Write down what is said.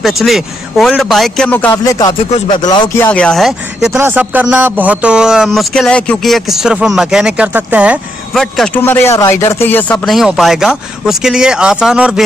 पिछली old bike के मुकाबले काफ़ी कुछ बदलाव किया गया है। इतना सब करना बहुत मुश्किल है क्योंकि एक सिर्फ मैकेनिक कर सकते हैं, बट कस्टमर या राइडर से ये सब नहीं हो पाएगा। उसके लिए आसान और।